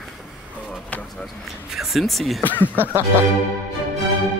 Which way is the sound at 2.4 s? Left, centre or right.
Left.